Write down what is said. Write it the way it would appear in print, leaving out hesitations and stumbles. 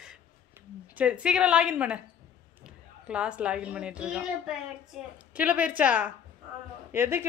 சரி, சீக்கிரம் லாகின் பண்ணு. கிளாஸ் லாகின் பண்ணிட்டு இருக்கோம். கீழே போயிடுச்சு. கீழே போயிருச்சா? எதுக்கு?